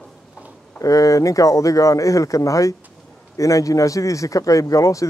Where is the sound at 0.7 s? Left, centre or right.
Left.